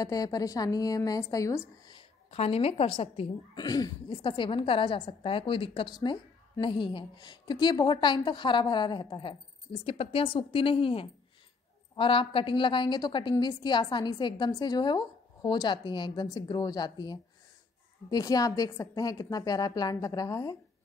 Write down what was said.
है, परेशानी है, मैं इसका यूज़ खाने में कर सकती हूँ। इसका सेवन करा जा सकता है, कोई दिक्कत उसमें नहीं है, क्योंकि ये बहुत टाइम तक हरा भरा रहता है, इसकी पत्तियाँ सूखती नहीं हैं। और आप कटिंग लगाएंगे तो कटिंग भी इसकी आसानी से एकदम से जो है वो हो जाती हैं, एकदम से ग्रो हो जाती हैं। देखिए, आप देख सकते हैं कितना प्यारा प्लांट लग रहा है।